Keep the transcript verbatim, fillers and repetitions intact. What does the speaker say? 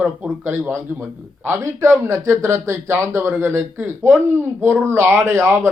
பொருட்களை வாங்கி மகிழ்வீர்கள். அவிட்டம் நட்சத்திரத்தை சார்ந்தவர்களுக்கு பொன் பொருள் ஆடை ஆபரண.